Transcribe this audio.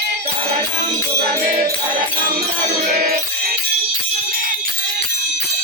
சரணம் சுகமே சரணம் அருளே.